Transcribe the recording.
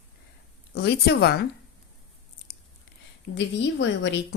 Лицьова, дві виворітні.